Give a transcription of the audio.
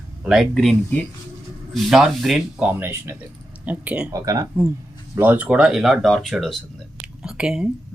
Light green కి dark green combination ఇది. ఓకేనా? బ్లౌజ్ కూడా ఇలా డార్క్ షేడ్ వస్తుంది. ఓకే.